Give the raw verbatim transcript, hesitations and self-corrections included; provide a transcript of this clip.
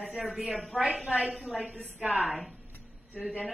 Let there be a bright light to light the sky. So then.